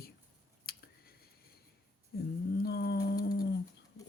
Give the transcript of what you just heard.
Но,